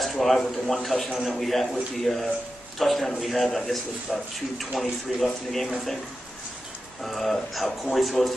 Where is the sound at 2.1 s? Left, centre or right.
Centre.